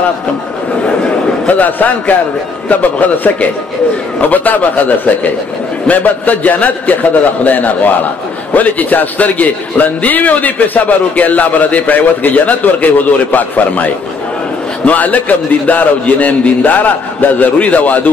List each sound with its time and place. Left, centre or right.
1.4 s a man's voice: left